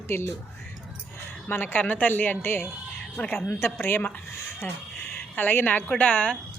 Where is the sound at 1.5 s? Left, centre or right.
Left.